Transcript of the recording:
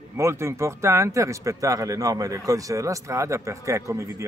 Molto importante rispettare le norme del codice della strada perché, come vi